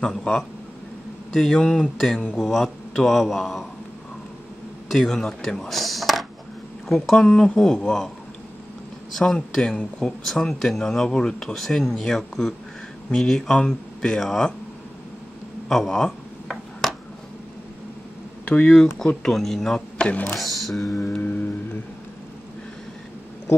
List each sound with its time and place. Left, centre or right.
0.0 s speech: centre
4.9 s speech: centre
9.1 s speech: centre
15.7 s a sound: centre
18.4 s speech: centre
20.1 s speech: left
20.3 s speech: centre
20.8 s music: left